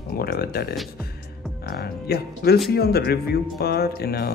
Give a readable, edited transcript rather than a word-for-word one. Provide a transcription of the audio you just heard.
whatever that is. And yeah, we'll see on the review part in a